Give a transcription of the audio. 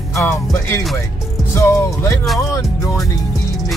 But anyway, so later on during the evening,